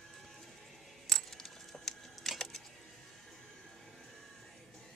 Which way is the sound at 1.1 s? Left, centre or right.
Centre.